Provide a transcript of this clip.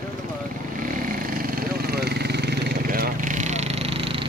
没有那么什么呀。